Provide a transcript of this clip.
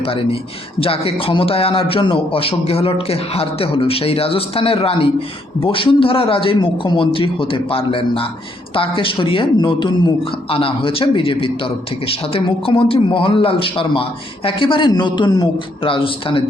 পারেনি। যাকে ক্ষমতায় আনার জন্য অশোক গেহলটকে হারতে হলো, সেই রাজস্থানের রানী বসুন্ধরা রাজে মুখ্যমন্ত্রী হতে পারলেন না। তাকে সরিয়ে নতুন মুখ আনা হয়েছে বিজেপির তরফ থেকে। সাথে মুখ্যমন্ত্রী মোহনলাল শর্মা একেবারে নতুন মুখ রাজস্থানের।